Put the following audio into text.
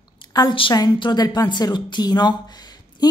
al centro del panzerottino.